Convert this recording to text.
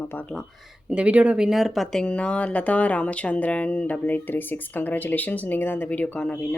பார்க்கலாம். இந்த வீடியோட வின்னர் பார்த்தீங்கன்னா லதா ராமச்சந்திரன் 8836. கங்க்ராச்சுலேஷன்ஸ், நீங்கள் தான் இந்த வீடியோக்கான வின்னர்.